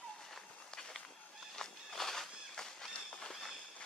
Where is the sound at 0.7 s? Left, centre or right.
Centre.